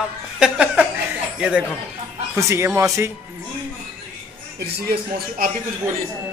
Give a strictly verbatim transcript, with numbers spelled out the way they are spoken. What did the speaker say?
ये देखो खुशी, ये मौसी ऋषिकेश मौसी, आप भी कुछ बोलिए।